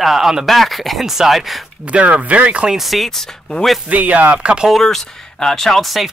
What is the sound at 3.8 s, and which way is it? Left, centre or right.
Speech, right.